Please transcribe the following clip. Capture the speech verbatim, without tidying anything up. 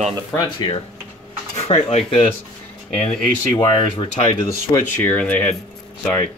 On the front here, right like this, and the A C wires were tied to the switch here, and they had, sorry,